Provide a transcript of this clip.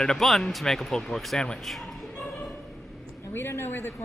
A bun to make a pulled pork sandwich. And we don't know where the